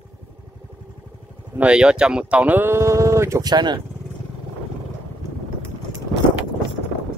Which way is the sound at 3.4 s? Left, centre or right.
Right.